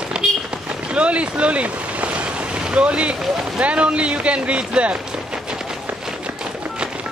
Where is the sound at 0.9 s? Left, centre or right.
Right.